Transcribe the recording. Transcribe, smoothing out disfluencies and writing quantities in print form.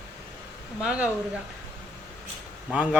மாங்காய் ஊறுகாய். மாங்காய்.